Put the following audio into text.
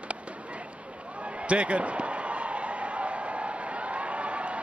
Taken.